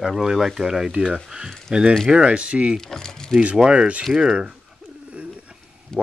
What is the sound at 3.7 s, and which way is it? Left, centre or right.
Speech, right.